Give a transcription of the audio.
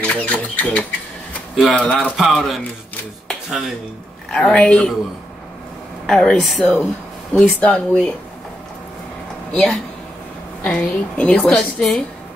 You got a lot of powder in this telling. All right. All right, so we start with, yeah. All right. Any questions? Question.